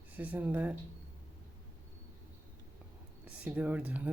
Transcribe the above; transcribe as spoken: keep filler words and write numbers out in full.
Sizin de siliyordunuz.